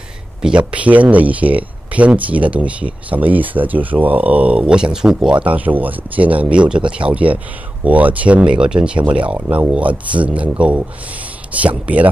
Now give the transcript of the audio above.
比较偏的一些偏激的东西。什么意思呢？就是说，我想出国，但是我现在没有这个条件，我签美国证签不了，那我只能够想别的。